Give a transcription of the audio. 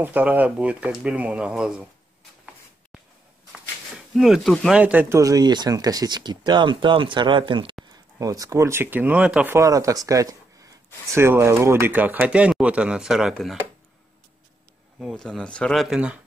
Вторая будет как бельмо на глазу. Ну и тут на этой тоже есть вон косячки. Там, там царапинки. Вот скольчики. Но эта фара, так сказать, целая вроде как. Хотя вот она царапина. Вот она царапина.